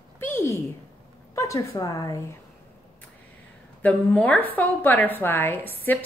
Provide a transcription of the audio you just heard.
B, butterfly. The Morpho butterfly sips